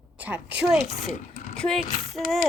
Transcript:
자, QX. QX는